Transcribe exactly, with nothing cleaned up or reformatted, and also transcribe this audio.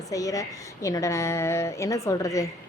செய்கிற என்னோடய, என்ன சொல்கிறது.